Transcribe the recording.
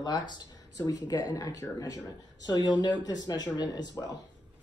Relaxed so we can get an accurate measurement. So you'll note this measurement as well.